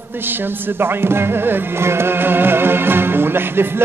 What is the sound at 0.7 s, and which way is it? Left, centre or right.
Music, right.